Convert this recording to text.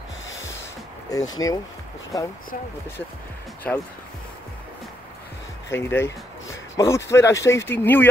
En sneeuw, of schuim. Zout. Wat is het? Zout. Geen idee. Maar goed, 2017, nieuw jaar.